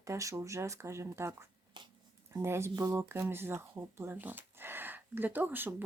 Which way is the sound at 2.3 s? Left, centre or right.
Right.